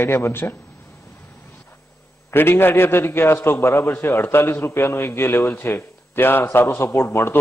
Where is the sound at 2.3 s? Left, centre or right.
Left.